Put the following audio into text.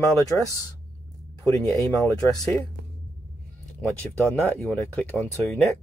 Email address, put in your email address here. Once you've done that, you want to click onto next.